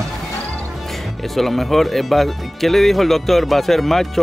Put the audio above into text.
Eso a lo mejor va, ¿qué le dijo el doctor? ¿Va a ser macho?